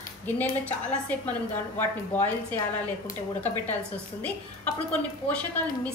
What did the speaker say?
గిన్నెల్లో చాలాసేపు మనం వాటిని బాయిల్ చేయాలా లేకుంటే ఉడకబెట్టాల్సి వస్తుంది. అప్పుడు కొన్ని పోషకాలు మిస్.